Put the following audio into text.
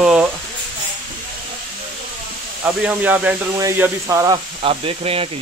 तो अभी हम यहाँ पे एंटर हुए हैं। ये अभी सारा आप देख रहे हैं कि।